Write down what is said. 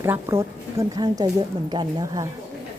รับรถค่อนข้างจะเยอะเหมือนกันนะคะ